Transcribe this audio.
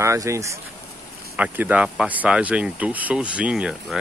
Imagens aqui da passagem do Souzinha, né?